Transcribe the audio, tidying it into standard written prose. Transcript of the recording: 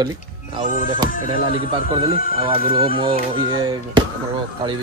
ଆଉ ଦେଖ, ଏଇଟା ଲାଲିକି ପାର୍କ କରିଦେଲି। ଆଉ ଆଗରୁ ମୋ ଇଏ ଆମର କାଳି।